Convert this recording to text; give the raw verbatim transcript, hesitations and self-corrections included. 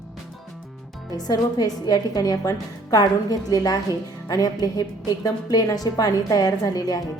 सर्व फेस या ठिकाणी आपण काढून घेतलेला आहे आणि आपले हे एकदम प्लेन असे पाणी तयार झालेले आहे.